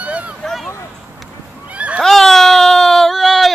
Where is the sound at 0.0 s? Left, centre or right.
Right.